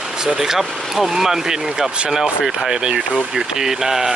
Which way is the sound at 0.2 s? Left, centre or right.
Centre.